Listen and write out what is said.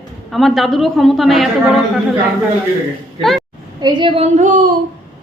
আমার দাদুরও ক্ষমতা নাই এত বড় কাঁঠাল। এই যে বন্ধু।